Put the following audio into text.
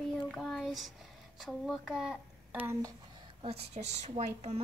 You guys to look at, and let's just swipe them.